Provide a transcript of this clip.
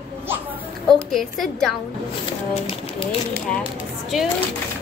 Yes. Okay, sit down. Okay, we have this too.